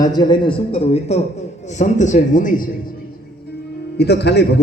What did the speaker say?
રાજ્ય લઈને શું કરવું? એ તો સંત છે, મુનિ છે, એ તો ખાલી ભગવાન.